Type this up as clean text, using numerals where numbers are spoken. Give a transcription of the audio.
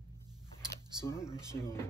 So what I'm actually going to